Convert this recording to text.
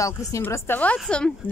Жалко с ним расставаться.